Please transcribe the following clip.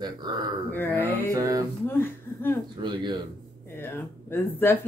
That you know what I'm saying? It's really good. Yeah, it's definitely.